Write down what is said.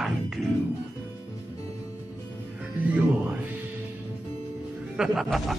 I do. Yours.